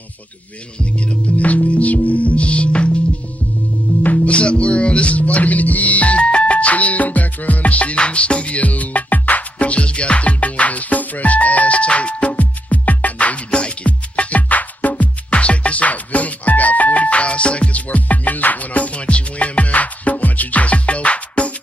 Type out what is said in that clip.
Motherfucking Venom to get up in this bitch, man. Shit. What's up, world? This is Vitamin E, chilling in the background, shit in the studio. We just got through doing this fresh ass tape. I know you like it. Check this out, Venom. I got 45 seconds worth of music when I punch you in, man. Why don't you just float?